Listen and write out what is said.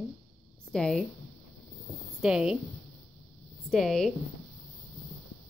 Stay. Stay. Stay.